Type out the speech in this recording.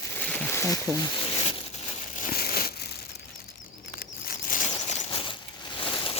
ค่ะใส่ถุง